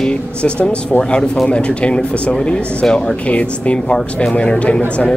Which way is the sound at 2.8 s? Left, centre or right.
Centre.